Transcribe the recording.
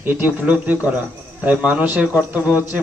এটি উপলব্ধি করা। তাই মানুষের কর্তব্য হচ্ছে।